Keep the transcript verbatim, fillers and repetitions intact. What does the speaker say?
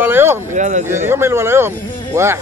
ولا يهمل، يمهل ولا يهمل. واحد.